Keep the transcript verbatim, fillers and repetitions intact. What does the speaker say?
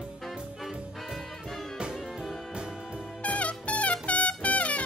(no speech)